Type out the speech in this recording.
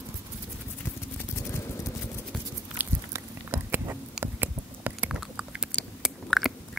Focus, focus, focus.